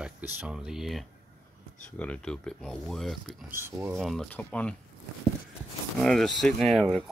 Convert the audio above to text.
Back this time of the year. So we've got to do a bit more work, a bit more soil on the top one. I'm just sitting there with a